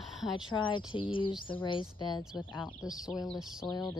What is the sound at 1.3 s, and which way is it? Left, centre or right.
Speech, centre.